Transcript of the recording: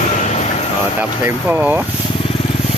Oh, tapos ayun po, oh.